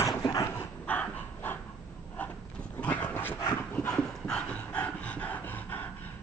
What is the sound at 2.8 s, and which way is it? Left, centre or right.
Dog, centre.